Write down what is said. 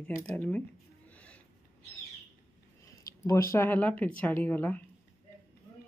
ତାହେଲେ ମୁଇଁ। ବର୍ଷା ହେଲା, ଫିର୍ ଛାଡ଼ିଗଲା।